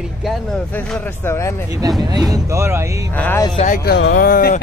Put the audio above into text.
Americanos, esos restaurantes. Y también hay un toro ahí. Ah, exacto. Oh.